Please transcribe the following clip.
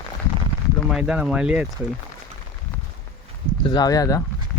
इकडं मैदान मली आहेत सगळे. तर जाऊया आता.